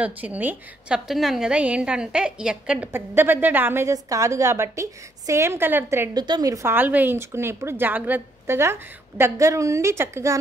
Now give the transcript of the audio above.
వచ్చింది. చెప్తున్నాను కదా, ఏంటంటే ఎక్కడ పెద్ద పెద్ద డ్యామేజెస్ కాదు కాబట్టి సేమ్ కలర్ థ్రెడ్తో మీరు ఫాల్ వేయించుకునేప్పుడు జాగ్రత్తగా దగ్గరుండి చక్కగా.